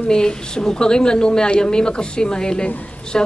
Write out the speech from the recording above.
שמוכרים לנו מהימים הקשים האלה.